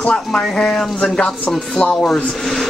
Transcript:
Clapped my hands and got some flowers.